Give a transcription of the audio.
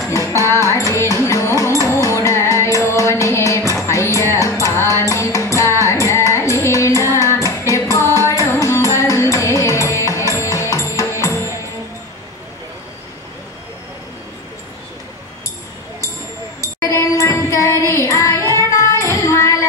പാരിന്നു മൂടയോനെ അയ്യപ്പ നിൻ കഴലിന എപ്പോഴും വന്ദേ. മൺകരി അയനാളിൽ മല.